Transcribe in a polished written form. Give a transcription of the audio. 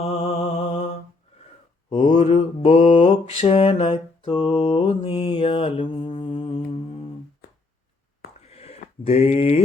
ഒരു ഭോഷനായി തോന്നിയാലും.